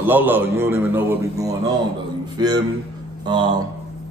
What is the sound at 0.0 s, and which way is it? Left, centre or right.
A man's voice, centre.